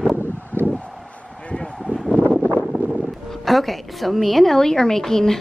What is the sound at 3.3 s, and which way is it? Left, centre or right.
A woman's voice, centre.